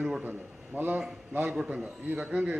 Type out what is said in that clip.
గొట్టంగా, మళ్ళా 4 గొట్టంగా, ఈ రకంగా.